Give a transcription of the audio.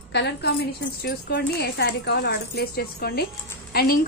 Colour combinations చూసుకోండి, ఏ శారీ కావాలో order place చేసుకోండి. అండ్.